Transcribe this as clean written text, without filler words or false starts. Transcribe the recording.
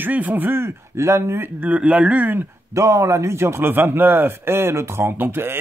Juifs ont vu la lune dans la nuit qui est entre le 29 et le 30. Donc,